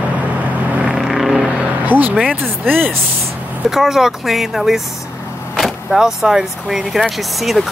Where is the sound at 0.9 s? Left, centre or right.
Centre.